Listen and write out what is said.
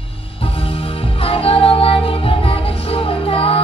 I got all I need when I got you and I.